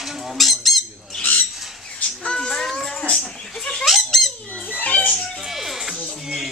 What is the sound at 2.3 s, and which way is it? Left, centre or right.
Music, centre.